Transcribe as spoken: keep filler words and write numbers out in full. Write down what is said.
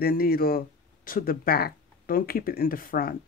the needle to the back. Don't keep it in the front.